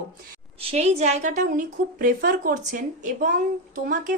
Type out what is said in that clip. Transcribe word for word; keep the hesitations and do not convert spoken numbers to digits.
সেই জায়গাটা উনি খুব প্রেফার করছেন এবং তোমাকে।